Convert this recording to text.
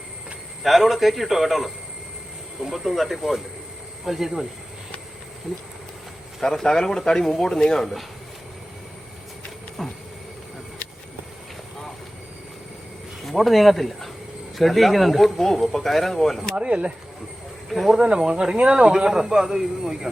ഞാനോടെ കയറ്റിട്ടോ കേട്ടോ, തുമ്പത്തൊന്നും തട്ടിപ്പോവല്ലേ. വലിച്ചത് വലി. കാരണം ശകലം കൂടെ തടി മുമ്പോട്ട് നീങ്ങാനുണ്ട്. മുമ്പോട്ട് നീങ്ങത്തില്ല, കെട്ടിയിരിക്കുന്നുണ്ട്. മുമ്പോട്ട് പോകും, അപ്പൊ കയറാൻ പോവല്ലോ. മറിയല്ലേ, നൂറ് തന്നെ പോകണം, ഇങ്ങനെ തന്നെ പോകണം കേട്ടോ. അത് ഇത് നോക്കിയാണ്.